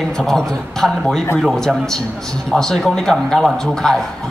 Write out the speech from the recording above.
哦，趁无彼几落点钱，啊，所以讲你敢毋敢乱出开？